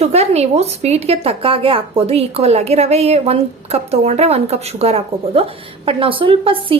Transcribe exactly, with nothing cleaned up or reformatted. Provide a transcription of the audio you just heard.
Sugar ನೀವು ಸ್ವೀಟ್ಗೆ ತಕ್ಕಾಗೆ ಹಾಕ್ಬೋದು, equal ಆಗಿ. ರವೆ ಒಂದು ಕಪ್ ತೊಗೊಂಡ್ರೆ ಒಂದು ಕಪ್ ಶುಗರ್ ಹಾಕೋಬೋದು. ಬಟ್ ನಾವು ಸ್ವಲ್ಪ ಸಿಹಿ.